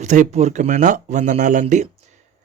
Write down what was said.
హృదయపూర్వకమైన వందనాలండి.